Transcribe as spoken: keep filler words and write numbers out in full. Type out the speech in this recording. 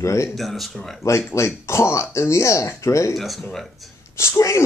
Right? That is correct. Like, like caught in the act, right? That's correct. Screaming.